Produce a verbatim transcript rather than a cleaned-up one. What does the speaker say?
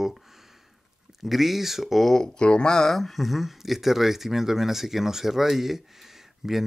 Gris o cromada. Este revestimiento también hace que no se raye. Viene.